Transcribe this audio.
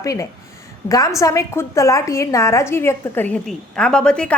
આપીને ગામ સામે ખુદ તલાટીએ નારાજગી વ્યક્ત કરી હતી. આ બાબતે.